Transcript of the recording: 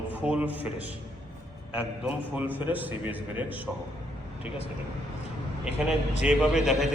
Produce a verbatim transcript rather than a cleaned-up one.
Full fresh, একদম full fresh, CBS brake সহ, ঠিক আছে? দেখুন, এখানে যেভাবে দেখাইতে।